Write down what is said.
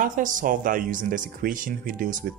Authors solved that using this equation which deals with